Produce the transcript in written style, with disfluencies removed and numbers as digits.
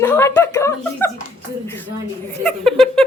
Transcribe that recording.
ನಾಟಕ.